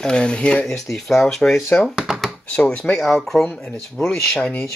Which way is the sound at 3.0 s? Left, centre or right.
Centre.